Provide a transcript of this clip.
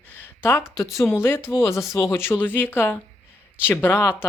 Так, то цю молитву за свого чоловіка чи брата.